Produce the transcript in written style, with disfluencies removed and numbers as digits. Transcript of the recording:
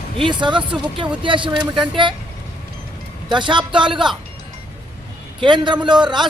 ఈ సదస్సు ముఖ్య ఉద్దేశం ఏమిటంటే, దశాబ్దాలుగా కేంద్రంలో రాష్ట్ర